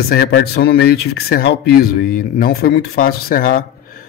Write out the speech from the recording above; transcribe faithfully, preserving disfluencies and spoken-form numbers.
Essa repartição no meio, tive que serrar o piso e não foi muito fácil serrar.